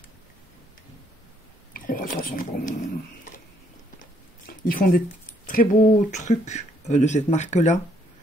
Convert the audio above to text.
Oh, ça sent bon. Ils font des très beaux trucs de cette marque-là.